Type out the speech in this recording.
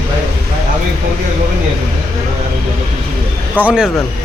আমি ফোন দিয়ে ওইভাবে নিয়ে আসবো। কখন নিয়ে আসবেন?